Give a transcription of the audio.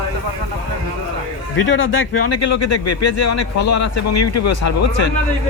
ভিডিওটা দেখবে অনেকে, লোকে দেখবে, পেজে অনেক ফলোয়ার আছে এবং ইউটিউবেও ছাড়বো, বুঝছেন?